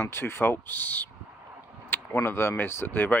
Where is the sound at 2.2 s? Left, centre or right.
Left.